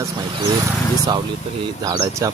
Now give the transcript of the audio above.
माहिती आहे, जी सावली तर ही झाडाच्या.